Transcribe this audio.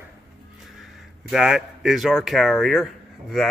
That is our carrier.